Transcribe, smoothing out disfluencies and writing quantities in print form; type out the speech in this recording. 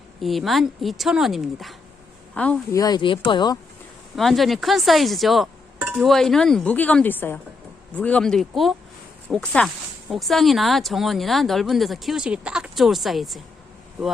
22,000원입니다. 아우, 이 아이도 예뻐요. 완전히 큰 사이즈죠. 이 아이는 무게감도 있어요. 무게감도 있고 옥상이나 정원이나 넓은 데서 키우시기 딱 좋을 사이즈. 이